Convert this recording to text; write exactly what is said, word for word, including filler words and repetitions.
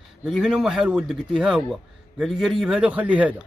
قال لي فين محل ولدك؟ قلت له ها هو. قال لي ريب هذا وخلي هذا.